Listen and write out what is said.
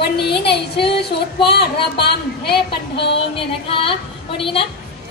วันนี้ในชื่อชุดว่าระบำเทพบันเทิงเนี่ยนะคะ วันนี้นะ